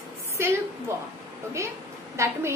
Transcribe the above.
Silkworm. Okay, that means